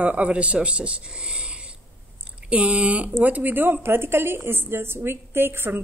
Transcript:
of resources. What we do practically is just we take from